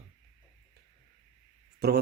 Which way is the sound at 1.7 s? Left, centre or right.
Right.